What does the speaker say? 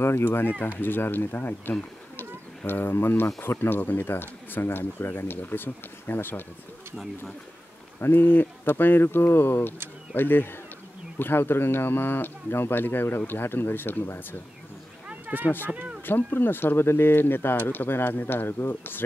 युवा नेता, जुझारु नेता, एकदम मनमा खोट नभएको नेतासँग हामी कुराकानी गर्दैछौँ। यहाँलाई स्वागत छ। धन्यवाद। अनि तपाईँहरूको अहिले पुठा उत्तरगङ्गामा गाउँपालिका एउटा उद्घाटन गरिसक्नु भएको छ। त्यसमा सम्पूर्ण सर्वदलीय नेताहरू, तपाईँ राजनेताहरूको।